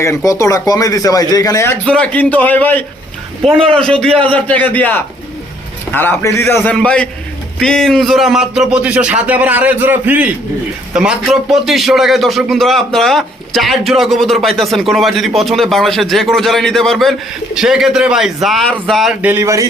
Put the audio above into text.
দেখেন কতটা কমে দিছে ভাই, যেখানে এক জোড়া কিনতে হয় ভাই 1500 2000 টাকা দিয়া, আর আপনি দিতে আছেন ভাই তিন জোড়া মাত্র 2500, সাথে আবার আরেক জোড়া ফ্রি। তো মাত্র 2500 টাকায় দর্শক বন্ধুরা আপনারা চার জোড়া কবুতর পাইতেছেন। কোনোবার যদি পছন্দ হয় বাংলাদেশের যে কোনো জেলায় নিতে পারবেন। সেক্ষেত্রে ভাই যার যার ডেলিভারি।